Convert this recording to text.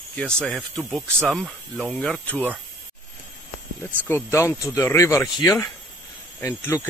Guess I have to book some longer tour. Let's go down to the river here and look